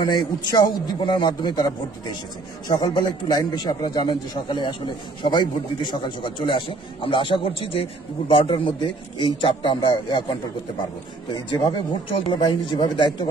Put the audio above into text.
মানে উৎসাহ উদ্দীপনার মাধ্যমে তারা ভোট দিতে এসেছে। সকালবেলা একটু লাইন বেশি, আপনারা জানেন যে সকালে আসলে সবাই ভোট দিতে সকাল সকাল চলে আসে। আমরা আশা করছি যে দুপুর 12টার মধ্যে এই চাপটা আমরা কন্ট্রোল করতে পারবো। তো এই যেভাবে ভোট চলল, বাহিনী যেভাবে দায়িত্ব।